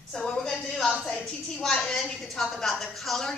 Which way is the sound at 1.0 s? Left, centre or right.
Centre.